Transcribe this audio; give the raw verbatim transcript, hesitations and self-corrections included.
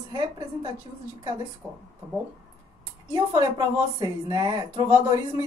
Representativos de cada escola, tá bom? E eu falei pra vocês, né? Trovadorismo.